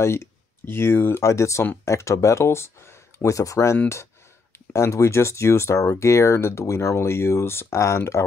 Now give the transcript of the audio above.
I did some extra battles with a friend, and we just used our gear that we normally use and